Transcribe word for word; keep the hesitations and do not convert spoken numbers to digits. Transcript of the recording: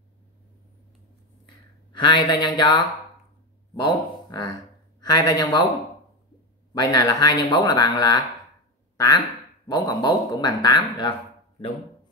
hai ta nhân cho bốn, à, hai ta nhân bốn, bên này là hai nhân bốn là bằng là tám, bốn cộng bốn cũng bằng tám, được không? Đúng.